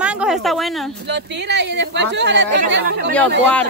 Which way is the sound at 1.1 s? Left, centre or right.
Right.